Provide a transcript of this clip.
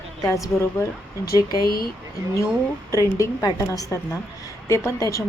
त्याचबरोबर जे काही new trending pattern असतात ना, ते पण त्याच्या.